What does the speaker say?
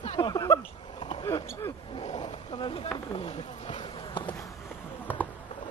刚才是。